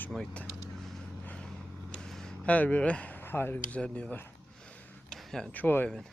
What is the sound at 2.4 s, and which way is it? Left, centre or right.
Speech, left.